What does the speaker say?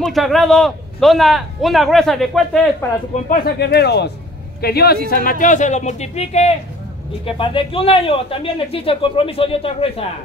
Mucho agrado dona una gruesa de cohetes para su comparsa Guerreros. Que Dios y San Mateo se lo multiplique y que para de que un año también existe el compromiso de otra gruesa.